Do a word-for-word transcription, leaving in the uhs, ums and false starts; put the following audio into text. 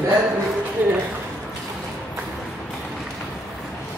Yeah.